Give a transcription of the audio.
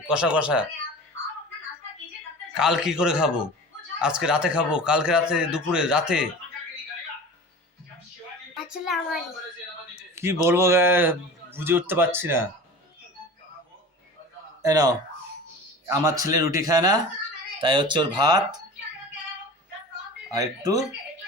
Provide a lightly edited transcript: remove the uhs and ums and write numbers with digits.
কষা কষা। কাল কি করে খাবো? আজকে রাতে খাবো, কালকে রাতে, দুপুরে, রাতে। আসলে আমারই। কি বলবো বুঝে উঠতে পারছি না। এ নাও, আমার ছেলে রুটি খায় না, তাই হচ্ছে ওর ভাত আর একটু।